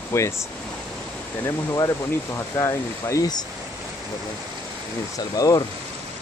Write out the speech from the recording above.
Pues tenemos lugares bonitos acá en el país, ¿verdad? En El Salvador.